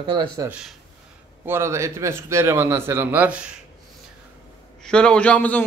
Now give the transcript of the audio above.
Arkadaşlar bu arada Etimesgut Eryaman'dan selamlar. Şöyle ocağımızın